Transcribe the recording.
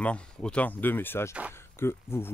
Autant de messages que vous voulez.